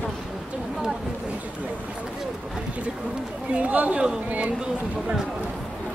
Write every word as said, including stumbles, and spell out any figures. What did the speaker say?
이제 공간이라도 만들어서 받아야 돼.